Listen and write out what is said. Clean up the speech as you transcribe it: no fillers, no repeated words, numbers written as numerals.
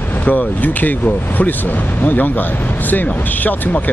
그 UK 그 police, young guy, same shouting market.